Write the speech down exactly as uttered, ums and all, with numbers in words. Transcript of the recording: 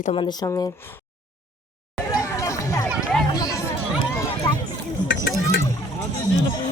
তোমাদের সঙ্গে।